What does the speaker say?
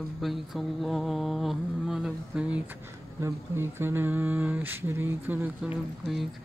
لبيك اللهم لبيك، لبيك لا شريك لك لبيك.